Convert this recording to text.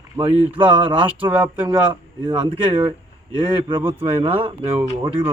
మరి ఇట్లా రాష్ట్ర వ్యాప్తంగా అందుకే ఏ ప్రభుత్వం అయినా మేము ఒకటి.